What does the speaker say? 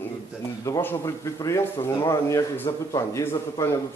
До вашого підприємства немає ніяких запитань. Є запитання до